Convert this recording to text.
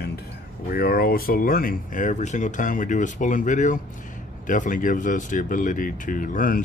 And we are also learning every single time we do a spooling video. Definitely gives us the ability to learn